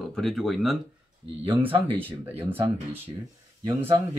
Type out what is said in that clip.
벌여주고 있는 이 영상회의실입니다. 영상회의실.